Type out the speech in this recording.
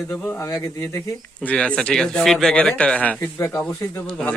দেবো, আমি আগে দিয়ে দেখি। জি আচ্ছা ঠিক আছে, ফিডব্যাকের একটা, হ্যাঁ। ফিডব্যাক অবশ্যই দেবো, ভালো।